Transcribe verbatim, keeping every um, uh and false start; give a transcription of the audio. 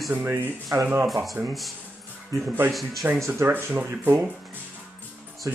Using the L and R buttons, you can basically change the direction of your ball. So